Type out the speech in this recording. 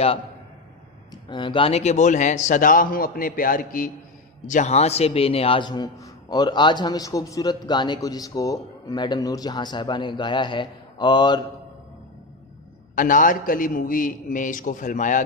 गाने के बोल हैं, सदा हूँ अपने प्यार की जहाँ से बेनियाज हूँ। और आज हम इस खूबसूरत गाने को जिसको मैडम नूर जहाँ साहिबा ने गाया है और अनारकली मूवी में इसको फिल्माया।